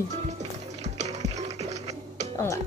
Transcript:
Oh enggak.